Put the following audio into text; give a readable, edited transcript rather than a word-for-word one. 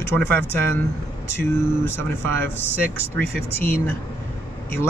25, 10, 275, 6, 315, 11.